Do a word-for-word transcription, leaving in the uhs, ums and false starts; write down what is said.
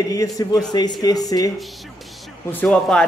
Se você esquecer o seu aparelho.